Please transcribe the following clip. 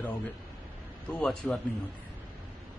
रहोगे तो वो अच्छी बात नहीं होती है।